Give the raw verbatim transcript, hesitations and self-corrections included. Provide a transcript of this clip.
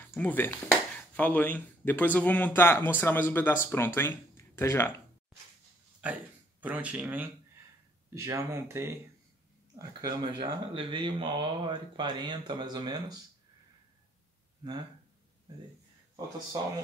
Vamos ver. Falou, hein? Depois eu vou montar, mostrar mais um pedaço pronto, hein? Até já. Aí, prontinho, hein? Já montei a cama já. Levei uma hora e quarenta mais ou menos, né? Aí. Falta só